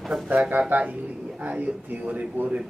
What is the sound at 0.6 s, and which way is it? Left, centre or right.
A man's voice, right.